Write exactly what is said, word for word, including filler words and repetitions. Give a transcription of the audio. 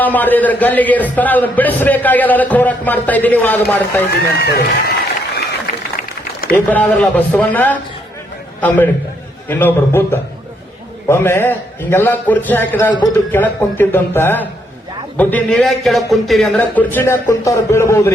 ಮಾಡದಿದ್ರೆ ಗಲ್ಲಿಗೆ ಏರಿಸ್ತಾರ, ಅದನ್ನ ಬಿಡಿಸಬೇಕಾಗ್ಯದ, ಅದಕ್ಕೆ ಹೋರಾಟ ಮಾಡ್ತಾ ಇದ್ದೀನಿ, ವಾದ ಮಾಡ್ತಾ ಇದ್ದೀನಿ ಅಂತ ಹೇಳಿ. ಇಬ್ಬರಾದ್ರಲ್ಲ, ಬಸವಣ್ಣ, ಅಂಬೇಡ್ಕರ್, ಇನ್ನೊಬ್ರು ಬುದ್ಧ. ಒಮ್ಮೆ ಹಿಂಗೆಲ್ಲ ಕುರ್ಚಿ ಹಾಕಿದಾಗ ಬುದ್ಧ ಕೆಳಕ್ ಕುಂತಿದ್ದಂತ. ಬುದ್ಧಿ, ನೀವೇ ಕೆಳಕ್ ಕುಂತೀರಿ ಅಂದ್ರೆ ಕುರ್ಚಿ ಮ್ಯಾಗ ಕುಂತವ್ರು ಬೀಳ್ಬಹುದ್ರಿ.